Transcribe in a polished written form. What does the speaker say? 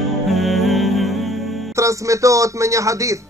Transmetohet me një hadith.